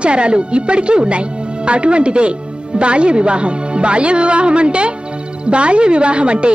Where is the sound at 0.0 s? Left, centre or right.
Right.